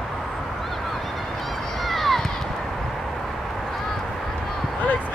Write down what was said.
Aleks.